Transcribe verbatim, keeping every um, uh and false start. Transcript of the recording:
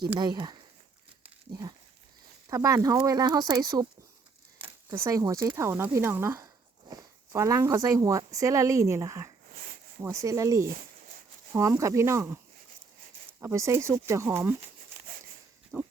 กินได้ค่ะ นี่ค่ะ ถ้าบ้านเขาเวลาเขาใส่ซุป ก็ใส่หัวไชเท้าเนาะพี่น้องเนาะ ฝรั่งเขาใส่หัว celery นี่แหละค่ะ หัว celery หอมค่ะพี่น้อง เอาไปใส่ซุปจะหอม ต้อง